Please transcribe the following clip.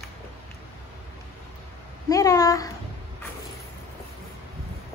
Merah.